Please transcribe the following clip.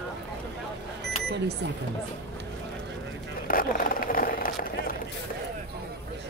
20 seconds.